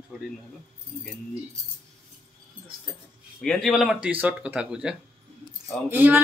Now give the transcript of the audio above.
ଛୋଡ଼ି ନୁହେଁ, ଗେଞ୍ଜି। ଗେଞ୍ଜି ବୋଲେ ମୁଇଁ ଟି ସାର୍ଟ କଥା କହୁଛେ। ଆଉ ଇ ମାନେ।